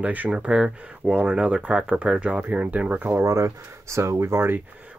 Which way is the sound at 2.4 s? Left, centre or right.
Right.